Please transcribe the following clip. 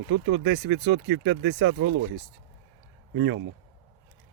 Тут десь відсотків 50 вологість в ньому.